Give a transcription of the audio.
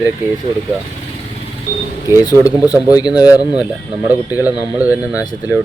Case കൊടുക്കുക. Case കൊടുക്കുമ്പോൾ സംഭവിക്കുന്നത് വേറൊന്നുമല്ല, നമ്മുടെ കുട്ടികളെ നമ്മൾ തന്നെ നാശത്തിലോട്ട്.